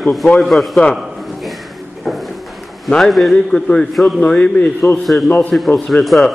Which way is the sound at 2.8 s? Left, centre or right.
Centre.